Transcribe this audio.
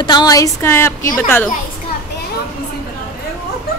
बताओ आइस कहाँ है आपकी, बता दो। आइस कहाँ पे है?